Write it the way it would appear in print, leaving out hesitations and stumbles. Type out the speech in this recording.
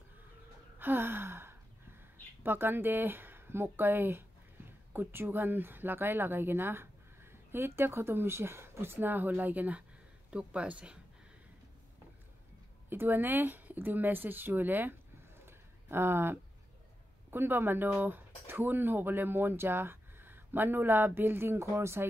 Bagan te mokai kuchu khan lagai lagai kena etia khotom hoise, pusna holai kena dukh pai ase. Etu karne etu message tu hoile, kunba manu dhun hobole mon ja, manu la building ghor sai.